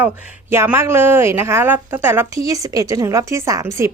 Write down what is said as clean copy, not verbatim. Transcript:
ยาวมากเลยนะคะรอบตั้งแต่รอบที่ 21 จนถึงรอบที่ 30